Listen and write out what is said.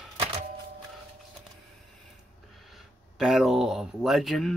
Battle of Legends.